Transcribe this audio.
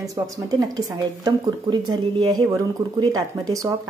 बॉक्समध्ये नक्की सांगा. एकदम कुरकुरीत झालेली आहे, वरून कुरकुरीत, आतमध्ये सॉफ्ट.